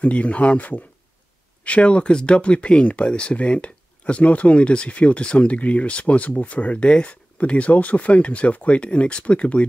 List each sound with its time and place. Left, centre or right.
0.0 s speech: left